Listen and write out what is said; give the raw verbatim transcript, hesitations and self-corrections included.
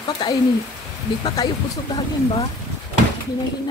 Pa kaayo ni di pa kayo kusog hangin ba? Hinay.